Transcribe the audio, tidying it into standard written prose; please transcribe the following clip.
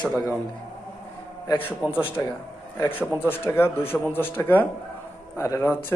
টাকা অনলি, 150 টাকা, 150 টাকা, 250 টাকা। আর এটা হচ্ছে।